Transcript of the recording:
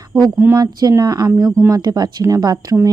ও ঘুমাচ্ছে না, আমিও ঘুমাতে পারছি না বাথরুমে।